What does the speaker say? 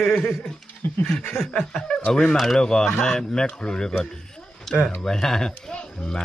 အဝံမၤလၢကီး မဲချုးလၢကီး ဝဲ မ